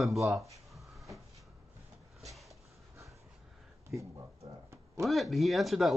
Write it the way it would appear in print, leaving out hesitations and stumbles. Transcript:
Blah. About that. What? He answered that.